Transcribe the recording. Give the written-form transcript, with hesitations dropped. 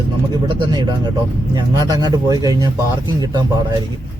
നമുക്ക് ഇവിടെ തന്നെ ഇടാം കേട്ടോ. ഇനി അങ്ങോട്ട് പോയി കഴിഞ്ഞാൽ പാർക്കിംഗ് കിട്ടാൻ പാടായിരിക്കും.